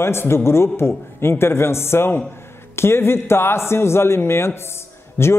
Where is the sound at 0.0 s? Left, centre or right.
Left.